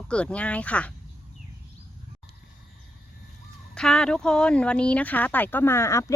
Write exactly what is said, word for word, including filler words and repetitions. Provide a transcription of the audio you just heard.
เกิดง่ายค่ะ ค่ะทุกคนวันนี้นะคะต่ายก็มาอัปเด